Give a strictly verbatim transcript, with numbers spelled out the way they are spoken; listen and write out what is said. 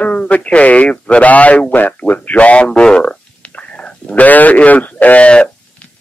The cave that I went with John Brewer, there is a